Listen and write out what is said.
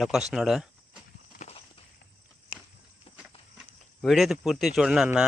వస్తున్నాడు. వీడియో అయితే పూర్తి చూడండి అన్న.